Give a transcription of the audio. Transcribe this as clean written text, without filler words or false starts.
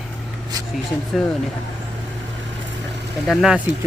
สีเซนเซอร์เนี่ยครับ เป็นด้านหน้า